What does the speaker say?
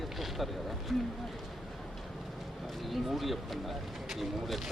వస్తారు కదా, ఈ మూడు చెప్పండి నాకు. ఈ మూడు.